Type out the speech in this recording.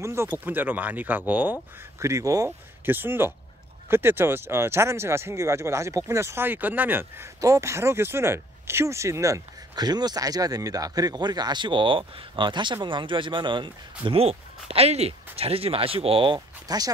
문도 복분자로 많이 가고, 그리고 겨순도 그때 저 자름새가 생겨가지고 나중에 복분자 수확이 끝나면 또 바로 겨순을 키울 수 있는 그 정도 사이즈가 됩니다. 그러니까 그렇게 아시고 다시 한번 강조하지만은 너무 빨리 자르지 마시고 다시.